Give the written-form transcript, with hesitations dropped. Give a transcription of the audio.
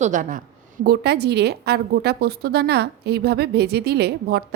পোস্তদানা। গোটা জিরে আর গোটা পোস্তদানা এইভাবে ভেজে দিলে ভর্তা।